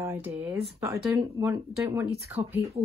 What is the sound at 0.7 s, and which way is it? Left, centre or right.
Speech, centre.